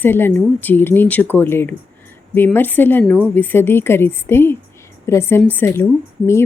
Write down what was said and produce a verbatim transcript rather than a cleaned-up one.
విమర్శలను జీర్ణించుకోలేడు. విమర్శలను విశదీకరిస్తే ప్రశంసలు మీ.